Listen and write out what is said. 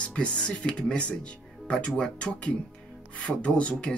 Specific message, but we are talking for those who can.